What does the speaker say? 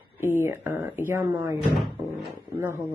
І я маю наголосити.